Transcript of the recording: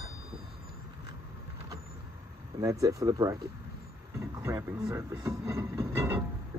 And that's it for the bracket. Clamping surface.